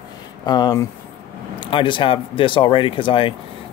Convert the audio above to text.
I just have this already because I